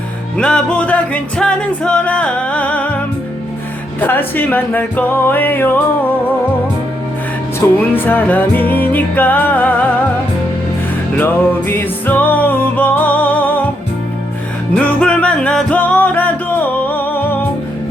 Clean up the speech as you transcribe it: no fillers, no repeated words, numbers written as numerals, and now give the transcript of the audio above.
나보다 괜찮은 사람 다시 만날 거예요. 좋은 사람이니까. Love is over. 누굴 만나더라도.